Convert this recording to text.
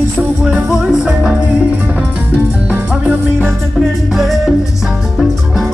Su cuerpo y sentí, había miles de gentes.